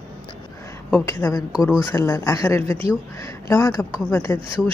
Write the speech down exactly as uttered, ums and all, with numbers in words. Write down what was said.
وبكده بنكون وصلنا لآخر الفيديو. لو عجبكم ما تنسوش.